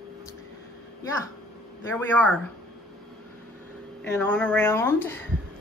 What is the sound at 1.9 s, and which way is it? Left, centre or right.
Speech, centre.